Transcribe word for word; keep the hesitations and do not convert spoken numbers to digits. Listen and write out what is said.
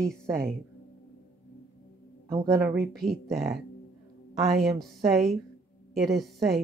Be safe. I'm gonna repeat that. I am safe. It is safe.